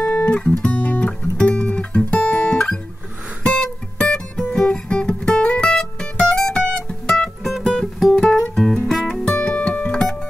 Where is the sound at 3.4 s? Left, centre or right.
Centre.